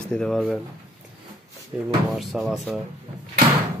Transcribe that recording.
নিতে পারবেন। Imo WhatsApp আছে।